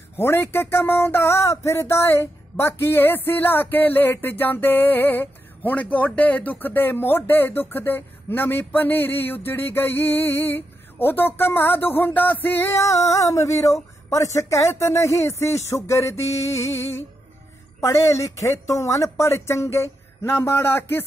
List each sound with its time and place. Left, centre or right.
0.2 s speech: left
2.8 s a sound: left
12.7 s a woman's voice: left